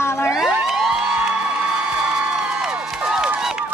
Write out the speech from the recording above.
All right.